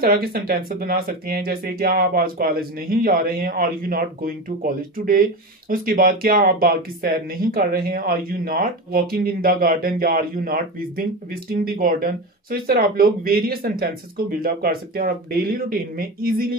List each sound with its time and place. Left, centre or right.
0.0 s speech: right